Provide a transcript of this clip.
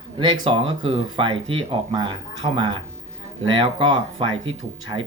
เลข 2 ก็คือไฟที่ออกมาเข้ามา แล้วก็ไฟที่ถูกใช้